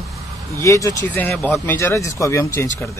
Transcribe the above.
ये जो चीजें हैं बहुत मेजर है, जिसको अभी हम चेंज कर दें।